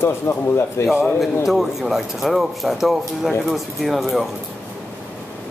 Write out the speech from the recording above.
טוישט נאכאמאל די יא, אינמיטן טאג, מ'לייגט זיך אראפ, שטייט אויף, איז טאקע דא וואס פירן אזוי אויך.